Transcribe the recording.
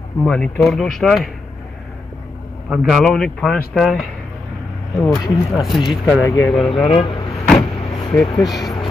Монитор доштай, подголовник панҷтай. Мошин освежить кардагиай, бародаро. Светаш.